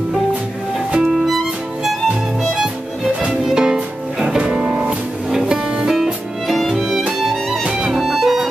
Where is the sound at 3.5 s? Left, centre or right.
Centre.